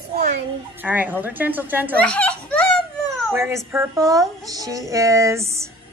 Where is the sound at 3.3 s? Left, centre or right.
Centre.